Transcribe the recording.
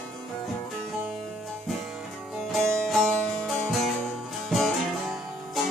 (no speech)